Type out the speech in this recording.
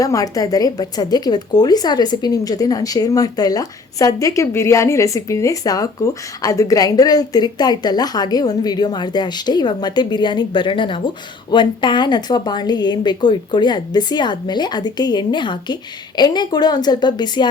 ಮಾಡ್ತಾ ಇದ್ದಾರೆ. ಬಟ್ ಸದ್ಯಕ್ಕೆ ಇವತ್ತು ಕೋಳಿ ಸಾರು ರೆಸಿಪಿ ನಿಮ್ಮ ಜೊತೆ ನಾನು ಶೇರ್ ಮಾಡ್ತಾ ಇಲ್ಲ. ಸದ್ಯಕ್ಕೆ ಬಿರಿಯಾನಿ ರೆಸಿಪಿನೇ ಸಾಕು. ಅದು ಗ್ರೈಂಡರಲ್ಲಿ ತಿರುಗ್ತಾ ಇತ್ತಲ್ಲ, ಹಾಗೆ ಒಂದು ವಿಡಿಯೋ ಮಾಡಿದೆ ಅಷ್ಟೇ. ಇವಾಗ ಮತ್ತೆ ಬಿರಿಯಾನಿಗೆ ಬರೋಣ ನಾವು. ಒಂದು ಪ್ಯಾನ್ ಅಥವಾ ಬಾಣಲಿ ಏನು ಬೇಕೋ ಇಟ್ಕೊಳ್ಳಿ. ಅದು ಬಿಸಿ ಆದಮೇಲೆ ಅದಕ್ಕೆ ಎಣ್ಣೆ ಹಾಕಿ, ಎಣ್ಣೆ ಕೂಡ ಒಂದು ಸ್ವಲ್ಪ ಬಿಸಿ.